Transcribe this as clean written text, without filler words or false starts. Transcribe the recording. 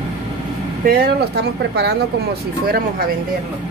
Pero lo estamos preparando como si fuéramos a venderlo.